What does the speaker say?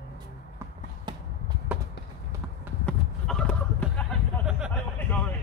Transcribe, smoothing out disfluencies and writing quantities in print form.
Sorry.